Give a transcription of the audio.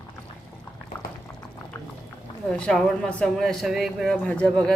श्रावण मासामुळे अशा वेगवेगळ्या भाज्या बघा.